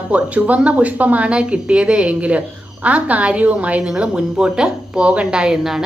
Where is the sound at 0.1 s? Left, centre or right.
Right.